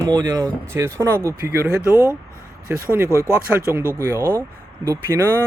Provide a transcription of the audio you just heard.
뭐 제 손하고 비교를 해도 제 손이 거의 꽉 찰 정도고요. 높이는